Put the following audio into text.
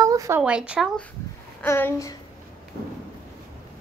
A white shelf, and.